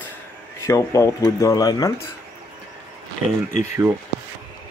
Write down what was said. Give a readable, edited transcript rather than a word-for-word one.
help out with the alignment. And if you